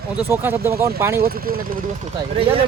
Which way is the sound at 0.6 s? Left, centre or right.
Right.